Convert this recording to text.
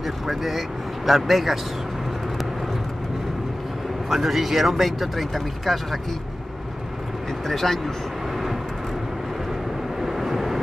Después de Las Vegas, cuando se hicieron 20 o 30 mil casas aquí en 3 años.